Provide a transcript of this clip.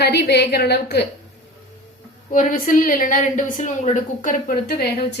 கறி வேகிற அளவுக்கு ஒரு விசில் இல்லைன்னா 2 விசில் உங்களோட குக்கரை பொறுத்து வேக வச்சு.